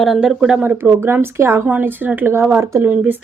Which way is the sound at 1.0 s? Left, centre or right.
Right.